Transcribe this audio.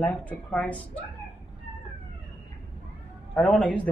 Life to Christ. I don't want to use the